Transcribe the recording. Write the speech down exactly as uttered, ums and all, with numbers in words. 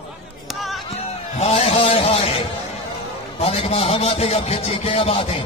हाय हाय हाय मालिक मोहम्मद तैयब खिची, क्या बात है।